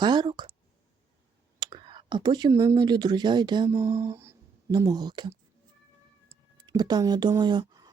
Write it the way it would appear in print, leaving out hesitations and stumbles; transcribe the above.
Цукерок. А потім ми, милі друзі, йдемо на могилки. Бо там, я думаю,